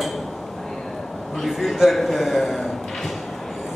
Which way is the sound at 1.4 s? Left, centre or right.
Centre.